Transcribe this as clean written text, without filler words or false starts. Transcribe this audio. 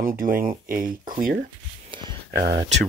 I'm doing a clear to